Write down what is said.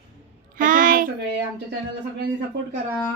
कसे आहात सगळे? आमच्या चॅनलला सगळ्यांनी सपोर्ट करा.